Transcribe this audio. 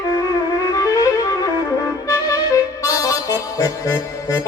(no speech)